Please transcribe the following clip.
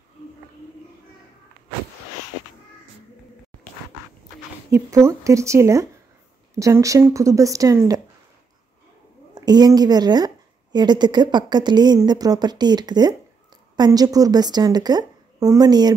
இப்போது திருச்சியில் ஜங்ஷன் புது பஸ் ஸ்டாண்ட் இயங்கி வர்ற இடத்துக்கு பக்கத்துலேயே இந்த ப்ராப்பர்ட்டி இருக்குது. பஞ்சப்பூர் பஸ் ஸ்டாண்டுக்கு ரொம்ப நியர்.